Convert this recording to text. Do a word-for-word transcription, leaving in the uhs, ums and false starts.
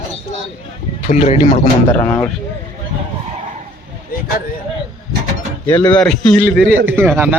Full ready ಮಾಡ್ಕೊಂಡ್ ಬಂದಾರ ಅಣ್ಣ ಅವ್ರು. ಎಲ್ಲಿದಾರ? ಇಲ್ಲಿದ್ದೀರಿ ಅಣ್ಣ.